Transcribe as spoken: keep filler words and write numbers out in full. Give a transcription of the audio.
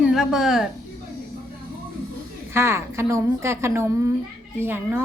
ระเบิด ค่ะ ขนมกับขนมอีหยังเนาะ